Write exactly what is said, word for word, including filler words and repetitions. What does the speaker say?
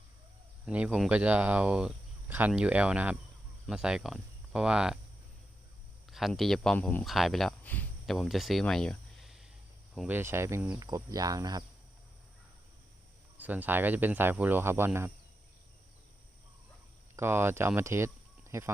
อันนี้ผมก็จะเอาคัน UL นะครับ มาใส่ก่อน เพราะว่าคันตีปอมผมขายไปแล้ว เดี๋ยวผมจะซื้อใหม่อยู่ ผมก็จะใช้เป็นกบยางนะครับ ส่วนสายก็จะเป็นสายฟลูออโรคาร์บอนนะครับ ก็จะเอามา test ให้ฟัง